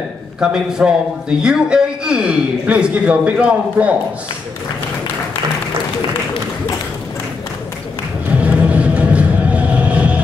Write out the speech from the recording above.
Coming from the UAE, please give your big round of applause.